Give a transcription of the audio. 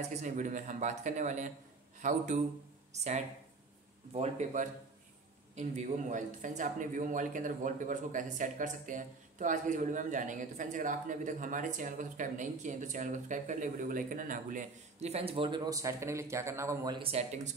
आज के इस वीडियो में हम बात करने वाले हैं how to set wallpaper in Vivo mobile. तो फ्रेंड्स, आपने वीवो मोबाइल के अंदर वॉलपेपर्स को कैसे सेट कर सकते हैं तो आज के इस वीडियो में हम जानेंगे। तो फ्रेंड्स, अगर आपने अभी तक हमारे चैनल को सब्सक्राइब नहीं किए हैं तो चैनल को सब्सक्राइब कर ले, वीडियो को लाइक करना ना भूलें। तो फ्रेंड्स, वॉलपेपर को सेट करने के लिए क्या करना होगा, मोबाइल के सेटिंग्स।